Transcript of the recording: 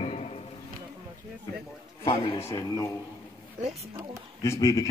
The family said no. This baby.